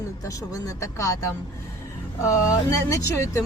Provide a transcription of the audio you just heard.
Та що ви не така там, не чуєте.